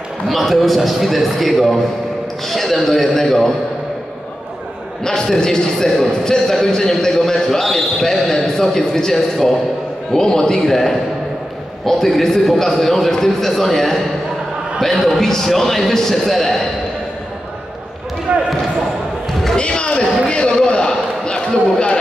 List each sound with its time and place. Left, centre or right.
0.3 s a man's voice: centre
5.0 s a man's voice: centre
18.3 s speech: right
19.5 s a sound: left